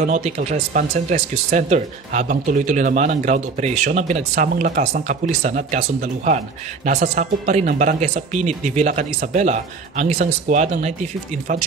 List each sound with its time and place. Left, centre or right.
0.0 s speech: right